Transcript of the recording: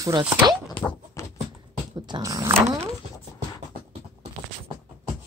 물었지? 보자.